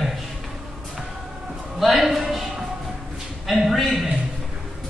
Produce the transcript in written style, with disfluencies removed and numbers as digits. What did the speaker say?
Language and breathing.